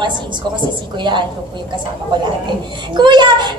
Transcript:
Scenes ko kasi si Kuya Andrew po yung kasama ko lagi. Kuya,